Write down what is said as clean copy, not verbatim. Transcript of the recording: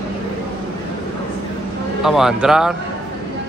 Vamos a entrar.